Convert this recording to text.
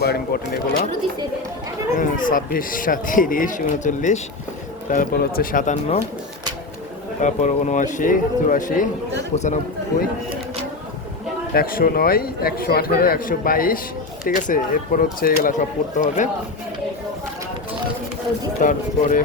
Important এগুলো। 26, 37, 39, তারপর হচ্ছে 57, তারপর 79, 84, 95, 109, 118, 122, ঠিক আছে। এরপর হচ্ছে এগুলা সব পড়তে হবে। তারপরে।